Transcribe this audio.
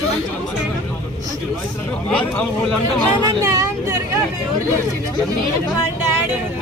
న్యాయం జరగాలి. మా డాడీ.